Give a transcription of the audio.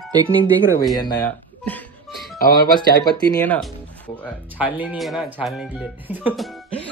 Technique देख रहे हो भैया नया। अब हमारे पास चाय पत्ती नहीं है ना, छालनी नहीं है ना छालने के लिए। तो।